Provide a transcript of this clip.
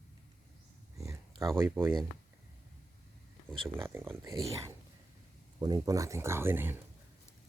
Ayan, kahoy po yan. Usog natin konti. Ayan. Kunin po natin kahoy na yun.